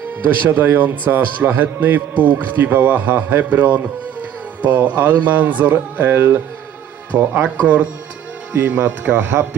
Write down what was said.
Dosiadająca szlachetnej półkrwi Wałacha Hebron po Almanzor L, po Akord i matka Happy.